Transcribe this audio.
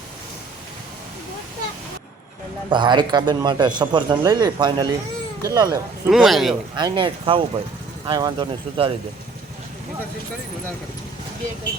હારિકાબેન માટે સફરજન લઈ લઈ ફાઇનલી. કેટલા લેવા? હું આવી. આઈને જ ખાવું ભાઈ, આ વાંધો નહીં, સુધારી દે.